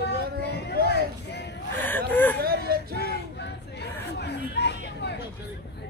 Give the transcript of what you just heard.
Runner on the play. Gotta be ready at 2.